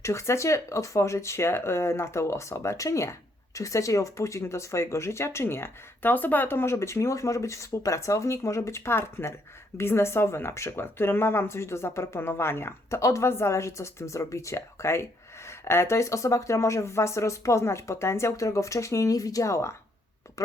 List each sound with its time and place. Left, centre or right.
0.0 s speech: left
13.0 s speech: left
13.2 s speech: left